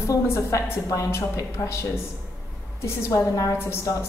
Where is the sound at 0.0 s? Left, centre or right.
Left.